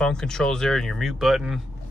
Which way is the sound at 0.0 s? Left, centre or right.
Centre.